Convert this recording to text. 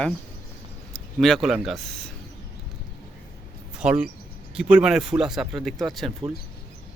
মিরাকুলান গাছ, ফল কি পরিমাণের ফুল আছে আপনারা দেখতে পাচ্ছেন ফুল।